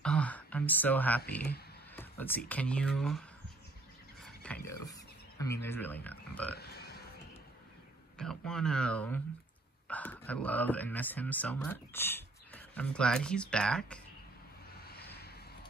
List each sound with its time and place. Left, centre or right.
0.0 s a sound: centre
2.0 s speech: centre
4.2 s a sound: centre
4.6 s mechanisms: centre
5.4 s speech: centre
6.5 s burping: left
8.2 s speech: centre
14.8 s vehicle: left